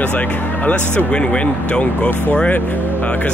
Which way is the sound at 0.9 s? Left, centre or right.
Left.